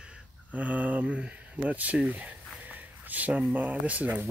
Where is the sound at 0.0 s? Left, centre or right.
Centre.